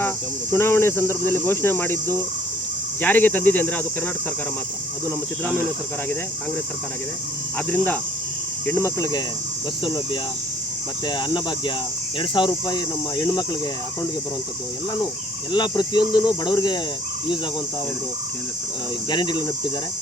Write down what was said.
ಚುನಾವಣೆ ಸಂದರ್ಭದಲ್ಲಿ ಘೋಷಣೆ ಮಾಡಿದ್ದು ಜಾರಿಗೆ ತಂದಿದೆ ಅಂದರೆ ಅದು ಕರ್ನಾಟಕ ಸರ್ಕಾರ ಮಾತ್ರ. ಅದು ನಮ್ಮ ಸಿದ್ದರಾಮಯ್ಯ ಸರ್ಕಾರ ಆಗಿದೆ, ಕಾಂಗ್ರೆಸ್ ಸರ್ಕಾರ ಆಗಿದೆ. ಆದ್ದರಿಂದ ಹೆಣ್ಣುಮಕ್ಕಳಿಗೆ ಬಸ್ ಸೌಲಭ್ಯ ಮತ್ತು ಅನ್ನಭಾಗ್ಯ, 2000 ರೂಪಾಯಿ ನಮ್ಮ ಹೆಣ್ಮಕ್ಳಿಗೆ ಅಕೌಂಟ್ಗೆ ಬರುವಂಥದ್ದು ಎಲ್ಲನೂ, ಎಲ್ಲ ಪ್ರತಿಯೊಂದೂ ಬಡವರಿಗೆ ಯೂಸ್ ಆಗುವಂಥ ಒಂದು ಗ್ಯಾರಂಟಿಗಳನ್ನು ಬಿಟ್ಟಿದ್ದಾರೆ.